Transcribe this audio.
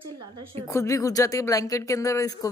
खुद भी घुस जाती है ब्लैंकेट के अंदर और इसको।